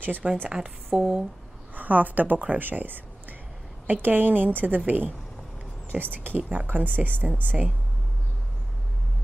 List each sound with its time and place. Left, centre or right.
0.0 s a woman's voice: right
0.5 s speech: centre
1.8 s a woman's voice: right
6.3 s a woman's voice: right